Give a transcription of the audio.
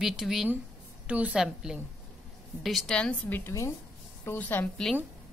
Between two sampling, distance between two sampling.